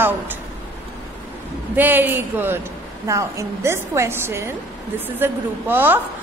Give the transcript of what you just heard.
Out. Very good. Now in this question, this is a group of